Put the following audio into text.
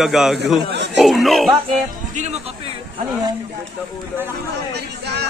Gago. Oh no! Bakit? Hindi naman kape. Ano yan?